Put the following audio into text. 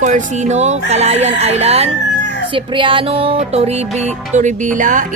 Corsino, Calayan Island, Cipriano Toribila,